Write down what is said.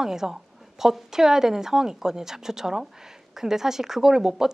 상황에서 버텨야 되는 상황이 있거든요. 잡초처럼. 근데 사실 그거를 못